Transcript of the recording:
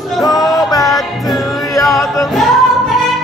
Go back to the altar. Go back.